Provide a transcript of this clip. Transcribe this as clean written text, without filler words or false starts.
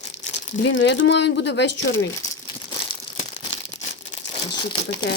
Блін, ну я думала, він буде весь чорний. А що це таке?